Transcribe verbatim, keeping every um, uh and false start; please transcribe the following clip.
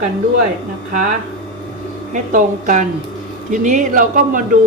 กันด้วยนะคะ ให้ตรงกัน ทีนี้เราก็มาดู